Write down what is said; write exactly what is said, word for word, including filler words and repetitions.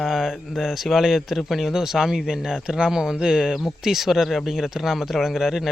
இந்த சிவாலய திருப்பணி வந்து சாமி திருநாமம் வந்து முக்தீஸ்வரர் அப்படிங்கிற திருநாமத்தில் வழங்குறாரு.